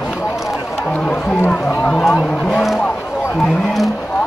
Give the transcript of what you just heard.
Of Marlon Rivera, CNN.